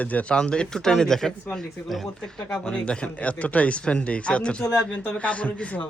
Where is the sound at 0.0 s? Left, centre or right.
Left.